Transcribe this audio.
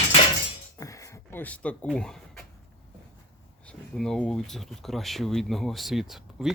Ось таку. Сюди на вулицю тут краще видно, ось світ.